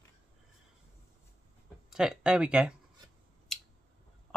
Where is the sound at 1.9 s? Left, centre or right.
Centre.